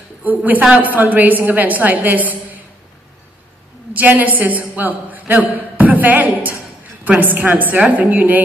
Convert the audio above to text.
Without fundraising events like this, Genesis, well, no, Prevent Breast Cancer, the new name.